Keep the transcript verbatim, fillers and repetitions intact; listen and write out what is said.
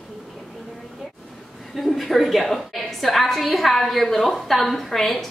There we go. So after you have your little thumbprint,